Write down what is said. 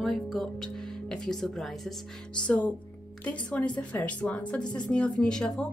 I've got a few surprises. So this one is the first one. So this is Neofinetia